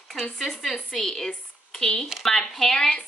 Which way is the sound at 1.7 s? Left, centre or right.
Left.